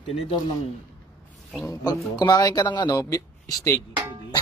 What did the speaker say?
Tinidor ng Pag kumakain ka ng ano, steak.